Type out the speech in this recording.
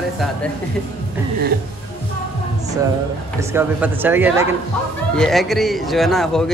साथ है। सो इसका भी पता चल गया, लेकिन ये एग्री जो है ना हो गई।